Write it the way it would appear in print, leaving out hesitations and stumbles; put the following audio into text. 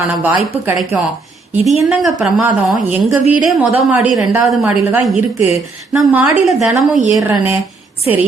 வாய்ப்பு கிடைக்கும். இது என்னங்க பிரமாதம், எங்க வீடே மொத மாடி ரெண்டாவது மாடியில தான் இருக்கு, நான் மாடியில தினமும் ஏறுறேனே. சரி,